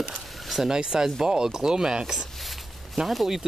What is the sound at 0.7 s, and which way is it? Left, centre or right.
Speech, centre.